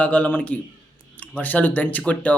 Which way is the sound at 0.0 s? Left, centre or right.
Left.